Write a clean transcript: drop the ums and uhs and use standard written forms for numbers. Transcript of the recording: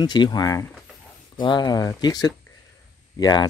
Sĩ Hòa có chiết xuất và.